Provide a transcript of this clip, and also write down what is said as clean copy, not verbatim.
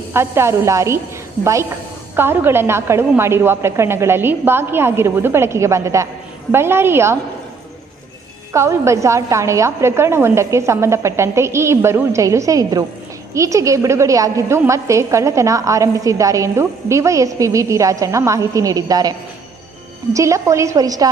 ಹತ್ತಾರು lorry, bike, ಕಾರುಗಳನ್ನು ಕಳವು ಮಾಡಿರುವ ಪ್ರಕರಣಗಳಲ್ಲಿ ಭಾಗಿಯಾಗಿರುವುದು ಬೆಳಕಿಗೆ ಬಂದಿದೆ. ಬಳ್ಳಾರಿಯ ಕೌಲ್ ಬಜಾರ್ ಠಾಣೆಯ ಪ್ರಕರಣವೊಂದಕ್ಕೆ ಸಂಬಂಧಪಟ್ಟಂತೆ ಈ ಇಬ್ಬರು ಜೈಲು ಸೇರಿದ್ರು. ಈಚೆಗೆ ಬಿಡುಗಡೆಯಾಗಿದ್ದು ಮತ್ತೆ ಕಳ್ಳತನ ಆರಂಭಿಸಿದ್ದಾರೆ ಎಂದು ಡಿವೈಎಸ್ಪಿ ಬಿಟಿ ರಾಜಣ್ಣ ಮಾಹಿತಿ ನೀಡಿದ್ದಾರೆ. ಜಿಲ್ಲಾ ಪೊಲೀಸ್ ವರಿಷ್ಠ.